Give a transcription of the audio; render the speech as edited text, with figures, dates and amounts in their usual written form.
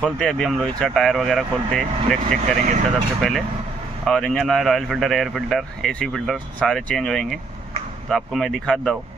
खोलते हैं अभी हम लोग इसका टायर वगैरह खोलते हैं, ब्रेक चेक करेंगे इसका सबसे पहले, और engine oil, oil filter, air filter, AC filter सारे चेंज होएंगे, तो आपको मैं दिखाता हूँ।